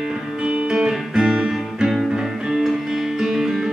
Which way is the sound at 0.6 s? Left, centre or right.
Centre.